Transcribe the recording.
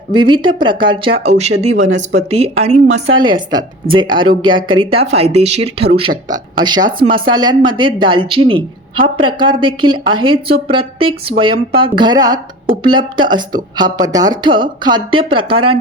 विविध प्रकारच्या औषधी वनस्पती आणि मसाले असतात, जे आरोग्याकरिता फायदेशीर ठरू शकतात. अशाच मसाल्यांमध्ये दालचिनी हा प्रकार देखील आहे, जो प्रत्येक स्वयंपाक घरात उपलब्ध असतो. हा पदार्थ खाद्य प्रकारांच्या.